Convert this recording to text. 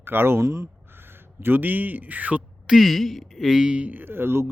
কারণ যদি সত্যি এই লোক।